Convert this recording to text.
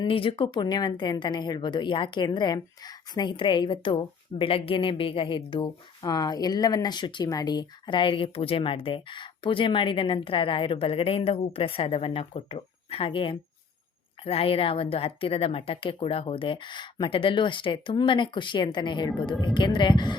ನಿಜಕ್ಕೂ ಪುಣ್ಯವಂತೆ ಅಂತಲೇ ಹೇಳ್ಬೋದು. ಯಾಕೆ ಅಂದರೆ ಸ್ನೇಹಿತರೆ, ಇವತ್ತು ಬೆಳಗ್ಗೆನೇ ಬೇಗ ಎದ್ದು ಎಲ್ಲವನ್ನ ಶುಚಿ ಮಾಡಿ ರಾಯರಿಗೆ ಪೂಜೆ ಮಾಡಿದೆ. ಪೂಜೆ ಮಾಡಿದ ನಂತರ ರಾಯರು ಬಲಗಡೆಯಿಂದ ಹೂ ಪ್ರಸಾದವನ್ನು ಕೊಟ್ಟರು. ಹಾಗೆ ರಾಯರ ಒಂದು ಹತ್ತಿರದ ಮಠಕ್ಕೆ ಕೂಡ ಹೋದೆ. ಮಠದಲ್ಲೂ ಅಷ್ಟೇ ತುಂಬಾ ಖುಷಿ ಅಂತಲೇ ಹೇಳ್ಬೋದು. ಏಕೆಂದರೆ